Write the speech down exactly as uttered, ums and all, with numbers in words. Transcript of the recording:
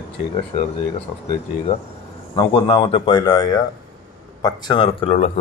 ചെയ്യുക, ഷെയർ ചെയ്യുക, സബ്സ്ക്രൈബ് ചെയ്യുക. നമുക്ക് ഒന്നാമത്തെ പൈലായ പച്ച നിറത്തിലുള്ള.